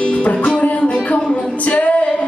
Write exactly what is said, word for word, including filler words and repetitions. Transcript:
В прокуренной комнате.